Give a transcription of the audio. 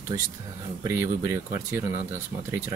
То есть при выборе квартиры надо смотреть.